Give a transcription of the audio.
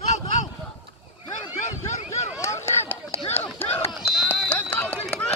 Go, go! Get him, get him, get him, get him! Get him, get him! Let's go, defense!